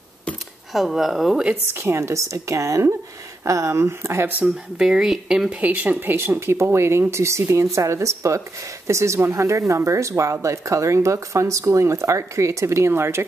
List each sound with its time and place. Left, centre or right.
0.7 s speech: centre
1.7 s speech: right
4.7 s speech: centre
5.6 s speech: right